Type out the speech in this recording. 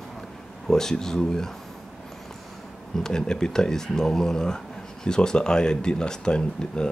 For Shih Tzu, yeah. And appetite is normal. This was the eye I did last time.